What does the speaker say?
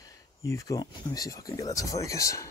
You've got, let me see if I can get that to focus.